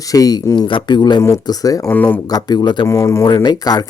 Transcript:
সেই গাপ্পিগুলাই মরতেছে, অন্য গাপ্পিগুলো তেমন মরে নাই। কার।